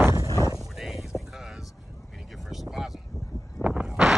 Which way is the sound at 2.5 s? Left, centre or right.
Centre.